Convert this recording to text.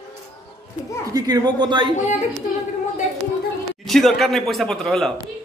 କି କି କିଣବ କୁହ ତ ଆଇ? କିଛି ଦରକାର ନାହିଁ ପଇସା ପତ୍ର, ହେଲା।